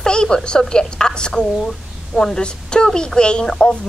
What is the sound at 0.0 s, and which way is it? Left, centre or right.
A woman's voice, centre.